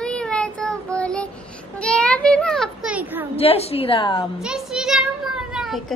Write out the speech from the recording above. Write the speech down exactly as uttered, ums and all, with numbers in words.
मैं तो बोले गया भी मैं आपको दिखाऊंगी। जय श्री राम. जय श्री राम. हे.